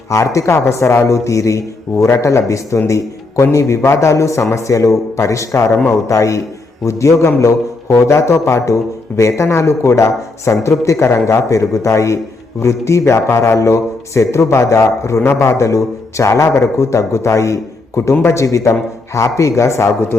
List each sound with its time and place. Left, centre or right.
0.1 s a man's voice: left